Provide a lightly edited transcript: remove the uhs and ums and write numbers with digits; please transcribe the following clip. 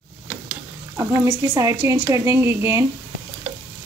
अब हम इसकी साइड चेंज कर देंगे अगेन।